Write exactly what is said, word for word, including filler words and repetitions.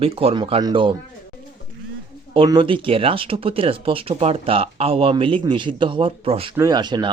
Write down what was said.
কর্মকাণ্ড। অন্যদিকে রাষ্ট্রপতির স্পষ্ট বার্তা, আওয়ামী লীগ নিষিদ্ধ হওয়ার প্রশ্নই আসে না।